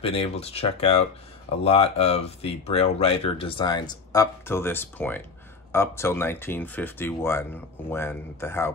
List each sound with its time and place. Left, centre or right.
0.0 s speech: centre